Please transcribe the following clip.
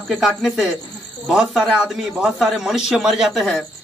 के काटने से बहुत सारे आदमी, बहुत सारे मनुष्य मर जाते हैं।